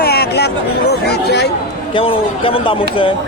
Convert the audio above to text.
1 লাখ 15-20 চাই। কেমন কেমন দাম উঠছে?